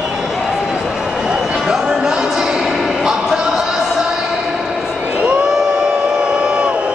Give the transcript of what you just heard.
Number 19, Abdallah Said.